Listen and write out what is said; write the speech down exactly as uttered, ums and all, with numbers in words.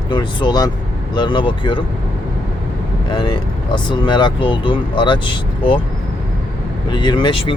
Teknolojisi olanlarına bakıyorum. Yani asıl meraklı olduğum araç o. Böyle yirmi beş bin.